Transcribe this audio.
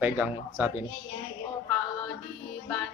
Pegang saat ini? Oh, kalau di